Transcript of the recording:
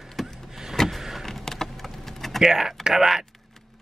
Yeah, come on.